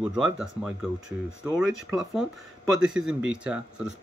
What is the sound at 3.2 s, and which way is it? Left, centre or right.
Speech, centre.